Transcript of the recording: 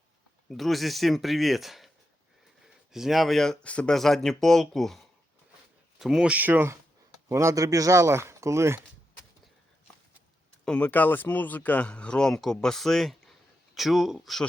Друзі, всім привіт! Зняв я з себе задню полку, тому що вона дребіжала, коли вмикалась музика громко, баси. Чув, що